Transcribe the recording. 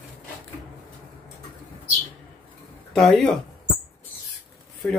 Tá aí, ó.